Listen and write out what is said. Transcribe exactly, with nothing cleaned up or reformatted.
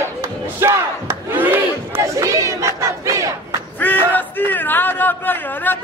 الشعب يريد تجريم التطبيع. فلسطين عربية لا.